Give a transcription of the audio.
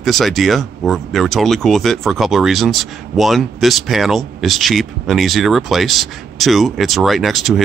This idea, they were totally cool with it for a couple of reasons. One, this panel is cheap and easy to replace. Two, it's right next to